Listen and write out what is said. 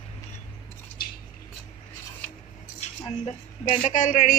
And బెండకాయలు ready.